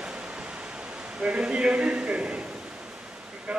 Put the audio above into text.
प्रगती एवढीच करेल.